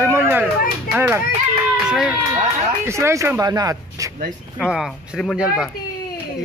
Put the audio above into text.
Ceremonial. Ano lang? Slice lang ba? Na? Slice? Ah, ceremonial ba?